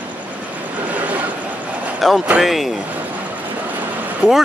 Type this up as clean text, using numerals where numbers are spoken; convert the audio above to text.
É um trem curto.